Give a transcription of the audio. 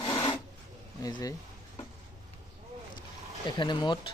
এই যে এখানে মোট।